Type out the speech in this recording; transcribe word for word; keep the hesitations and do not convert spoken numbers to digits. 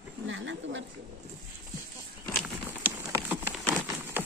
না না, তোমার।